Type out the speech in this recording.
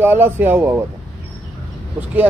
काला स्याह हुआ हुआ था। उसके।